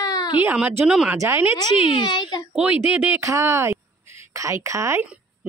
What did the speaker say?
কি আমার জন্য মাজা এনেছিস? কই দে দে, খাই খাই খাই।